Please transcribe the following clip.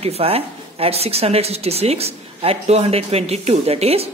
55 at 666 at 222, that is.